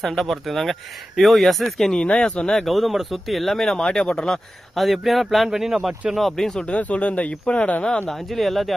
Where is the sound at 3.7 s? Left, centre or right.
Left.